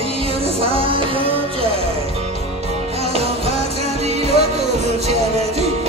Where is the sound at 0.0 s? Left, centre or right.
Right.